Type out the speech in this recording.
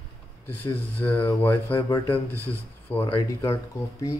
This is Wi-Fi button. This is for ID card copy.